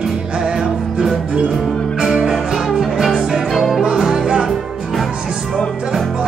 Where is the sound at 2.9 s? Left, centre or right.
Centre.